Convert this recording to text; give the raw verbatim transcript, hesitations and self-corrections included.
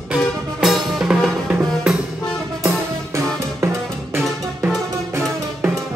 (no speech)